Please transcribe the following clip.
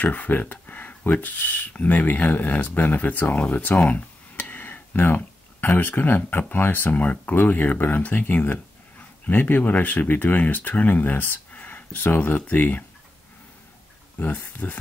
Fit, which maybe has benefits all of its own. Now, I was going to apply some more glue here, but I'm thinking that maybe what I should be doing is turning this so that the